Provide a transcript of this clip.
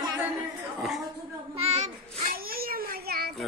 Ben ayıyım.